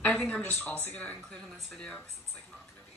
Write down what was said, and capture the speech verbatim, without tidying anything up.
I think I'm just also gonna include in this video because it's like not gonna be.